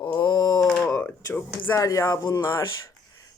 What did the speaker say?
Oo, çok güzel ya bunlar.